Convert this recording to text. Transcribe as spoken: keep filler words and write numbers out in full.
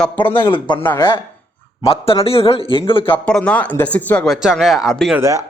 அப்புறம் தான் எங்களுக்கு பண்ணாங்க. மற்ற நடிகர்கள் எங்களுக்கு அப்புறம் தான் இந்த சிக்ஸ் பேக் வச்சாங்க அப்படிங்கிறத.